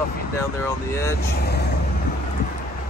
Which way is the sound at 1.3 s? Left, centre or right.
Left.